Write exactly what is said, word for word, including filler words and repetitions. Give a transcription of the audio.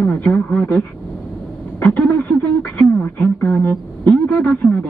の情報です。竹橋ジャンクションを先頭に飯田橋まで。